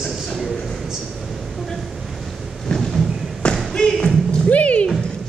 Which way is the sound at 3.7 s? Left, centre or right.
Left.